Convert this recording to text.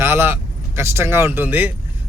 చాలా కష్టంగా ఉంటుంది.